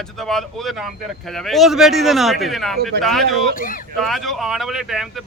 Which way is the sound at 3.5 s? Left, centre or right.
Left.